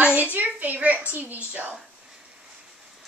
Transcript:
What is your favorite TV show?